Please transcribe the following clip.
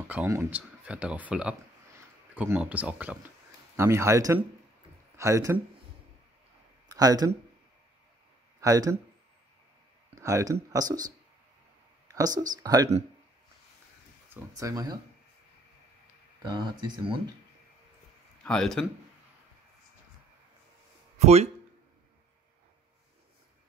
Kaum und fährt darauf voll ab. Wir gucken mal, ob das auch klappt. Nami, halten. Halten. Halten. Halten. Halten. Hast du's? Hast du's? Halten. So, zeig mal her. Da hat sie's im Mund. Halten. Pfui.